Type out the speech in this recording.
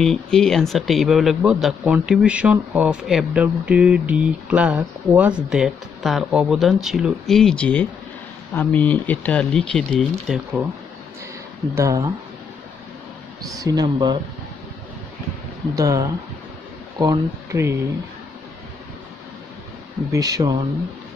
এই অ্যান্সারটা এইভাবে লিখবো, the contribution of FW de Klerk was that, তার অবদান ছিল এই যে, আমি এটা লিখে দিই, দেখো, the C number, the contribution.